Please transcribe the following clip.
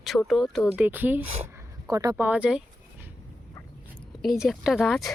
ছোট, তো দেখি কটা পাওয়া যায়। এই যে একটা গাছ।